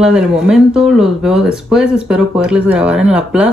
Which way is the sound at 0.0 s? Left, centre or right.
Centre.